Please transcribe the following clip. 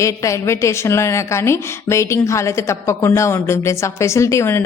ఏ railway స్టేషన్లో అయినా కానీ వెయిటింగ్ హాల్ అయితే తప్పకుండా ఉంటుంది ఫ్రెండ్స్. ఆ ఫెసిలిటీ.